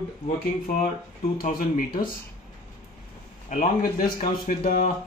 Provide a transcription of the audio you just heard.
Working for 2000 meters. Along with this comes with the